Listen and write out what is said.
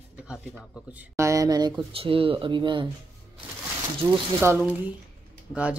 दिखाती हूँ आपको कुछ आया है मैंने कुछ, अभी मैं जूस निकालूंगी गाजर।